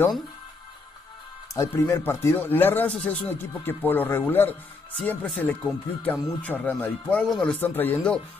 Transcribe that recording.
Al primer partido. La Real Sociedad es un equipo que por lo regular siempre se le complica mucho a Real Madrid. Por algo nos lo están trayendo.